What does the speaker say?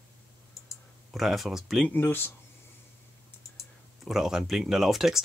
Oder einfach was Blinkendes. Oder auch ein blinkender Lauftext.